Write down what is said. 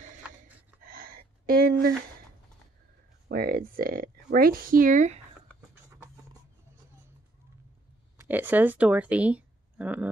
In, where is it? Right here, it says Dorothy. I don't know.